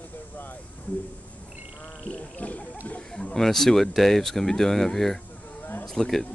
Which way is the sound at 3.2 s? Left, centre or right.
Centre.